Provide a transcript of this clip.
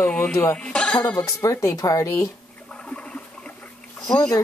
We'll do a Puddlebooks birthday party for their